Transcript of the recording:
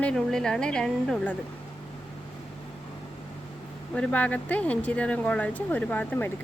ുള്ളിലാണ് രണ്ടുള്ളത്. ഒരു ഭാഗത്ത് engineering college, ഒരു ഭാഗത്ത് മെഡിക്കൽ.